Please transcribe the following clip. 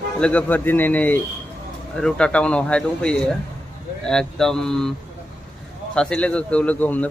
लोगोफोर, दिनै नै रौता टाउनावहाय दंफैयो, एकदम सासे लोगोखौ लोगो हमनो।